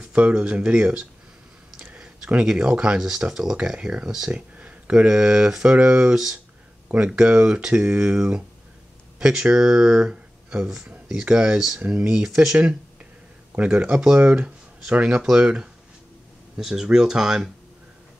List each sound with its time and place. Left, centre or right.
0.0 s speech: centre
4.3 s speech: right
13.5 s speech: right; by 17.5 s centre